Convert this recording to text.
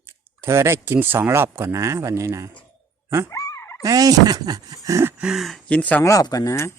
เธอได้กินสองรอบก่อนนะ วันนี้นะ ฮะ เฮ้ย กินสองรอบก่อนนะ